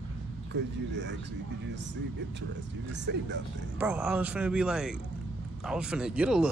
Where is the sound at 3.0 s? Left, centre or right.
Right.